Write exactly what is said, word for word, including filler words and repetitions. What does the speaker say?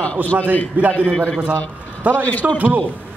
उसमा चाहिँ बिदा दिने गरेको छ। तर यस्तो ठुलो।